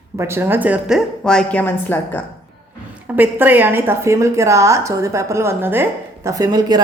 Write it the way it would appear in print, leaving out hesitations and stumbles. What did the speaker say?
അക്ഷരങ്ങൾ ചേർത്ത് വായിക്കാൻ മനസ്സിലാക്കുക. അപ്പോൾ ഇത്രയാണ് ഈ തഫ്ഹീമുൽ ഖിറാ ചോദ്യ പേപ്പറിൽ വന്നത്. തഫ്ഹീമുൽ ഖിറാ.